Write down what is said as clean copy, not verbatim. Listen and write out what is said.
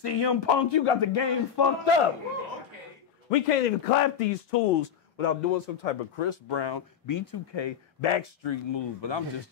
See, young punk, you got the game fucked up. We can't even clap these tools without doing some type of Chris Brown, B2K, Backstreet move. But I'm just